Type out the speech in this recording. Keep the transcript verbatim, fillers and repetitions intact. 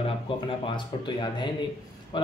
और आपको अपना पासवर्ड तो याद है नहीं। और।